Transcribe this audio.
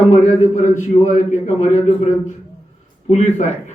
मर्यादेपर्यंत शिव आहेत, एका मर्यादेपर्यंत पोलीस आहे.